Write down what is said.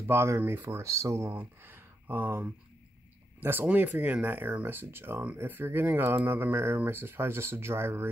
Bothering me for so long. That's only if you're getting that error message. If you're getting another error message, it's probably just a driver.